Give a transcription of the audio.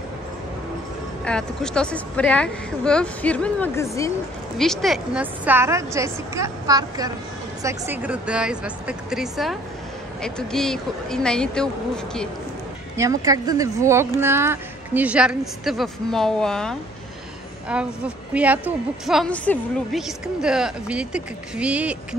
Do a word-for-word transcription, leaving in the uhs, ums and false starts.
А, току-що се спрях в фирмен магазин. Вижте, на Сара Джесика Паркър от Секси града, известната актриса. Ето ги и нейните обувки. Няма как да не влогна книжарницата в мола, а, в която буквално се влюбих. Искам да видите какви